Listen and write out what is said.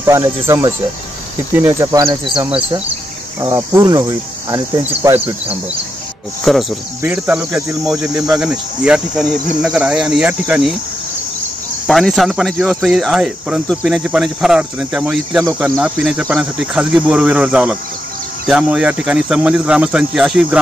पाण्याची समस्या आहे, ही पिण्याच्या पाण्याची समस्या पूर्ण होईल आणि त्यांची पायपीट थांबवल. करा सुरू. बीड तालुक्यातील मौजे लिंबागणेश या ठिकाणी हे भीमनगर आहे आणि या ठिकाणी पाणी सांडपाण्याची व्यवस्था आहे, परंतु पिण्याच्या पाण्याची फार अडचण आहे. त्यामुळे इथल्या लोकांना पिण्याच्या पाण्यासाठी खाजगी बोरवेलवर जावं लागतं. त्यामुळे या ठिकाणी संबंधित ग्रामस्थांची अशी.